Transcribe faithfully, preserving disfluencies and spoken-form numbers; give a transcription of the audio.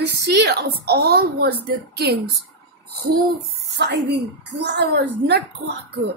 The seed of all was the king's, who fighting clever nutcracker.